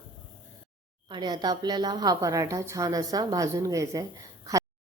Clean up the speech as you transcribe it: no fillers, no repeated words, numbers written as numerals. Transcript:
आणि आता आपल्याला हा पराठा छान असा भाजून घ्यायचा आहे.